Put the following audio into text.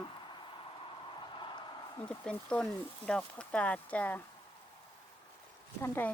นี่จะเป็นต้นดอกผักกาดจ้ะ ท่านใด